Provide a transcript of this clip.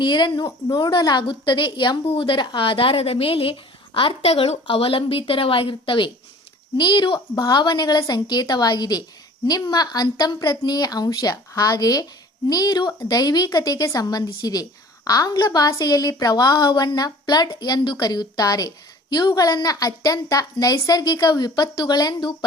ನೀರನ್ನು ನೋಡಲಾಗುತ್ತದೆ ಎಂಬುದರ ಆಧಾರದ ಮೇಲೆ ಅರ್ಥಗಳು ಅವಲಂಬಿತವಾಗಿರುತ್ತವೆ. ನೀರು ಭಾವನೆಗಳ ಸಂಕೇತವಾಗಿದೆ, ನಿಮ್ಮ ಅಂತಃಪ್ರಜ್ಞೆಯ ಅಂಶ. ಹಾಗೆಯೇ ನೀರು ದೈವಿಕತೆಗೆ ಸಂಬಂಧಿಸಿದೆ. ಆಂಗ್ಲ ಭಾಷೆಯಲ್ಲಿ ಪ್ರವಾಹವನ್ನು ಫ್ಲಡ್ ಎಂದು ಕರೆಯುತ್ತಾರೆ. ಇವುಗಳನ್ನು ಅತ್ಯಂತ ನೈಸರ್ಗಿಕ ವಿಪತ್ತುಗಳೆಂದು.